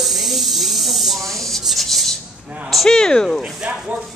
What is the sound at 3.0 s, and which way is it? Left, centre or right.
Speech, centre.